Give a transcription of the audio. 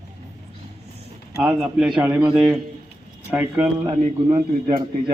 आज आपल्या शाळेमध्ये सायकल आणि गुणवंत विद्यार्थी.